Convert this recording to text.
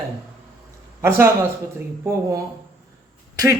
அரசாங்க ஆஸ்பத்திரிக்கு போவோம், ட்ரீட்.